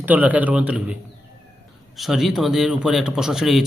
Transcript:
শীতল রাখে, এত পর্যন্ত লিখবে। সরি, তোমাদের উপরে একটা প্রশ্ন ছেড়ে গেছে।